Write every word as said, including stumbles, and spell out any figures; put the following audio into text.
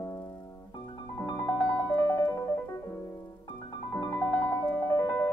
(no speech)